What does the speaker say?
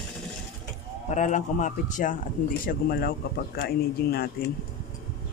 Para lang kumapit siya at hindi siya gumalaw kapag ka inedging natin.